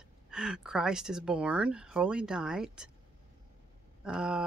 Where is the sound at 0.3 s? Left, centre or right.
Centre.